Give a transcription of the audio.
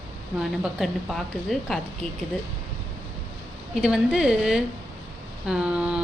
நம்ம கண்ணு பார்க்குது, காது கேட்குது. இது வந்து.